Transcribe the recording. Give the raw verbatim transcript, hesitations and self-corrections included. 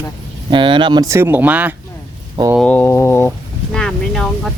เออน้ำมันซึมออกมา โอ้ น้ำในน้องเขา